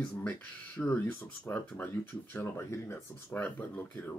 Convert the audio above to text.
Make sure you subscribe to my YouTube channel by hitting that subscribe button located